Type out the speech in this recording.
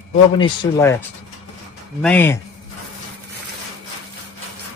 We'll open these two last. Man.